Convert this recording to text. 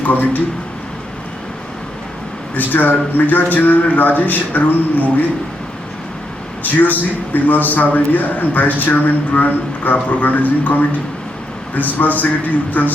Committee, Mr. Major General Rajesh Arun Moghe, GOC, Bengal Sub Area and Vice Chairman, Durand Cup Organizing Committee, Principal Secretary, Youth and